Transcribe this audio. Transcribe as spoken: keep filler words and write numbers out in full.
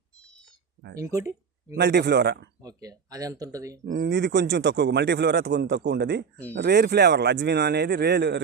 ఇంకోటి? Multiflora. Okay, అది ఎంత ఉంటుంది? ఇది కొంచెం తక్కువ, మల్టీఫ్లోరా కొంచెం తక్కువ ఉంటుంది. రేర్ ఫ్లేవర్ అజ్విన్ అనేది రేర్.